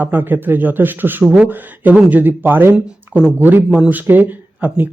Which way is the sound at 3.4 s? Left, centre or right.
Right.